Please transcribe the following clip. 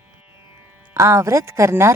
આ વ્રત કરનાર.